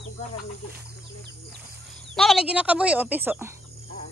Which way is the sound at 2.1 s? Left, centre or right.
Centre.